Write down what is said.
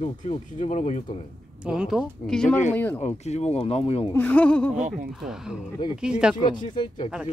でも昨日キジマルが言ったね。本当？キジマルも言うの？キジマルが何も言わん。あ、本当。だけど気が小さいっちゃ。あら。